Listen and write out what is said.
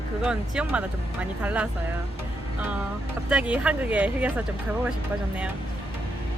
그건 지역마다 좀 많이 달라서요. 갑자기 한국에 휴게소 좀 가보고 싶어졌네요.